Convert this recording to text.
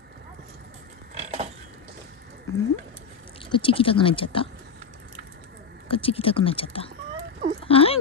うん？こっち来たくなっちゃった？こっち来たくなっちゃった。はい。